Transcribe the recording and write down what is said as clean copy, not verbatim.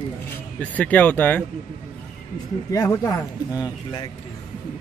इससे क्या होता है? इसमें क्या होता है? हाँ।